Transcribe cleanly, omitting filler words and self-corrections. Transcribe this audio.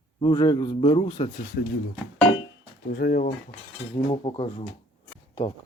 Ну, вже як зберу все це все діло, то вже я вам зніму, покажу. Так.